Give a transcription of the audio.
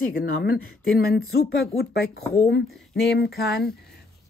Genommen, den man super gut bei Chrom nehmen kann.